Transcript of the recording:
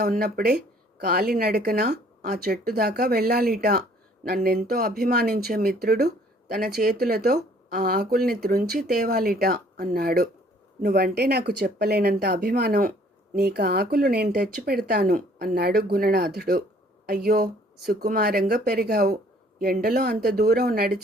ఉన్నప్పుడే కాలినడకన ఆ చెట్టు దాకా వెళ్ళాలిట. నన్నెంతో అభిమానించే మిత్రుడు తన చేతులతో ఆ ఆకుల్ని త్రుంచి తేవాలిట అన్నాడు. నువ్వంటే నాకు చెప్పలేనంత అభిమానం. నీకు ఆకులు నేను తెచ్చి పెడతాను అన్నాడు గుణనాథుడు. అయ్యో, సుకుమారంగా పెరిగావు. ఎండలో అంత దూరం నడిచి.